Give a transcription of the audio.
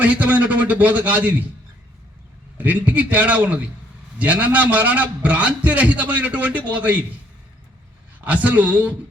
రహితమైనటువంటి బోధ కాదు ఇది. రెంటికి తేడా ఉన్నది. జనన మరణ భ్రాంతి రహితమైనటువంటి బోధ ఇది. అసలు.